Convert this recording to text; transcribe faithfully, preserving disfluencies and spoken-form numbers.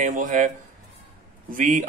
हैं वो है वी।